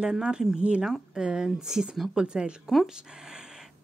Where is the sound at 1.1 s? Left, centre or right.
Centre.